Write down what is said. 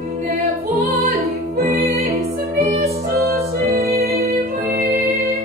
В неволі виріс між чужими.